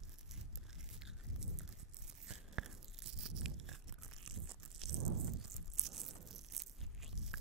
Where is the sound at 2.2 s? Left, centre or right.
Right.